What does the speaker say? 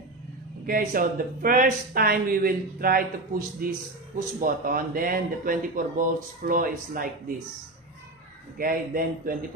Okay, so the first time we will try to push this push button, then the 24 volts flow is like this. Okay, then 24